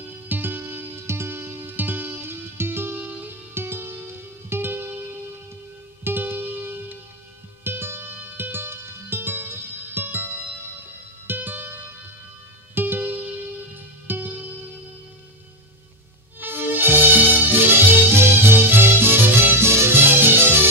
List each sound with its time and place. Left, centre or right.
0.0 s music: right
6.0 s music: right
16.3 s music: right